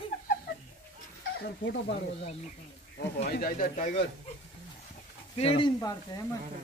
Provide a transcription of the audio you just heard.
Sir, photo પાડવો છે. ઓહો, આઈ જા, આઈ જા, ટાઈગર. પેડીને પાડશે એમ જ.